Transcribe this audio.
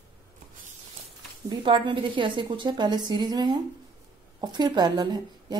B part में भी देखिए ऐसे कुछ है, पहले सीरीज में है और फिर पैरेलल है।